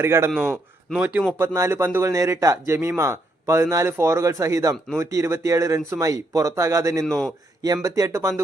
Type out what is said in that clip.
മറികടന്നു. 134 പന്തുകൾ നേരിട്ട ജമീമ 14 ഫോറുകൾ സഹിതം 127 റൺസുമായി പുറത്താകാതെ നിന്നു. 88 പന്തുകൾ.